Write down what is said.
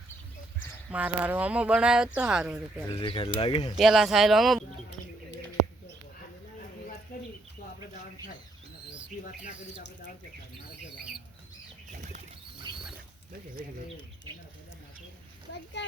મારો હારો આમાં બનાવ્યો તો સારું હતું પેલા. લાગે. પેલા સાહેબ આમાં.